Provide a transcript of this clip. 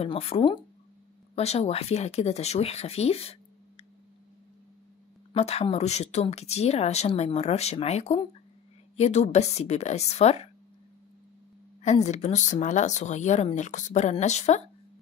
المفروم واشوح فيها كده تشويح خفيف. ما تحمروش التوم كتير علشان ما يمررش معاكم، يدوب بس بيبقى أصفر. هنزل بنص معلقة صغيرة من الكزبرة الناشفة.